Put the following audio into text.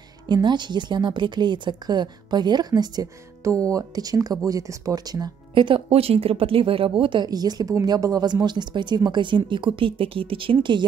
Иначе, если она приклеится к поверхности, то тычинка будет испорчена. Это очень кропотливая работа, и если бы у меня была возможность пойти в магазин и купить такие тычинки, я